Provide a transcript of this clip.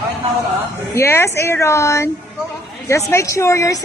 Yes, Aaron. Just make sure you're